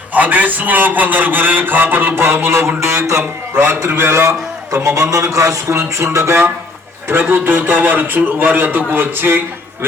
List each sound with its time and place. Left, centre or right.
0.1 s a man's voice: right
3.5 s a man's voice: right
7.1 s a man's voice: right